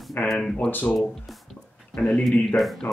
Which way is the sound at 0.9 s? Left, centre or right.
Centre.